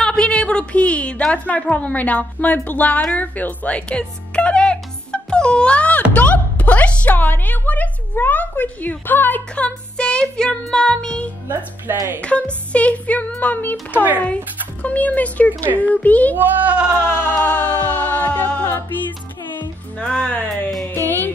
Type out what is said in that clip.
Not being able to pee. That's my problem right now. My bladder feels like it's gonna explode. Don't push on it. What is wrong with you? Pie, come save your mommy. Let's play. Come save your mommy, Pie. Come here, Mr. Gooby. Whoa! The puppies came. Nice. Thank